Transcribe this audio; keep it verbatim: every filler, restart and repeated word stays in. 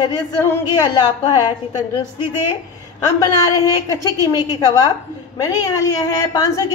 खैरियत से होंगे। अल्लाह आपको हयाती तंदुरुस्ती दे। हम बना रहे हैं कच्चे कीमे के कबाब। मैंने यहाँ लिया है पाँच सौ।